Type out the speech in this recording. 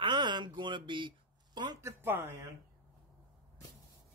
I'm going to be funkifying.